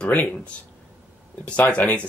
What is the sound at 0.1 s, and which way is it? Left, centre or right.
Speech, left.